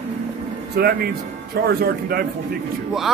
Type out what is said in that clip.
So that means Charizard can die before Pikachu. Well,